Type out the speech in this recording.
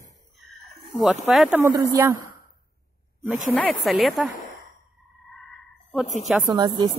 Вот, поэтому, друзья, начинается лето. Вот сейчас у нас здесь